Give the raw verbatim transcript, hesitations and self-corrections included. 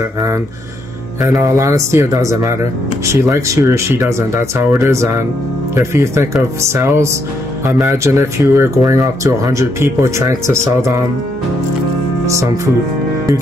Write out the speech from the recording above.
And in all honesty, it doesn't matter. She likes you or she doesn't. That's how it is. And if you think of sales, imagine if you were going up to a hundred people trying to sell them some food. You